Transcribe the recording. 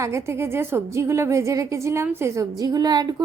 আগে থেকে যে সবজিগুলো ভেজে রেখেছিলাম সেই সবজিগুলো অ্যাড।